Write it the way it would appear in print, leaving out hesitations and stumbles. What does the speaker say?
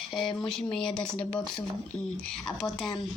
Musimy je dać do boksów, a potem.